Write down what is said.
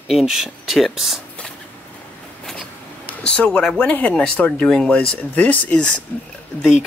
Inch tips. So what I went ahead and I started doing was, this is the